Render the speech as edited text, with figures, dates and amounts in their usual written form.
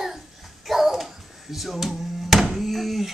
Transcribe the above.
Go. It's only.